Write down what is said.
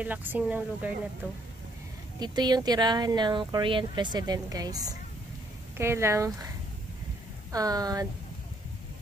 Relaxing ng lugar na to. Dito yung tirahan ng Korean president, guys. Kaya lang,